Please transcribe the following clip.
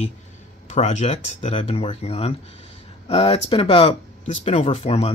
Project that I've been working on. It's been over 4 months.